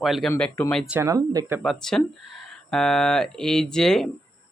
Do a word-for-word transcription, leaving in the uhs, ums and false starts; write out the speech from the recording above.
Welcome back to my channel. দেখতে পাচ্ছেন, এই যে।